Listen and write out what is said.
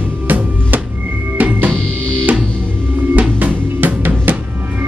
(no speech)